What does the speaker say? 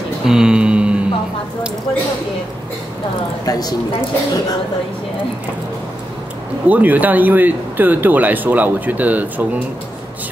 爆发之后，你会特别担心女儿的一些。我女儿当然因为对我来说啦，我觉得从。